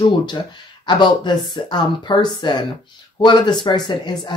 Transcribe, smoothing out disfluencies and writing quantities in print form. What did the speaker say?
Truth about this person. Whoever this person is.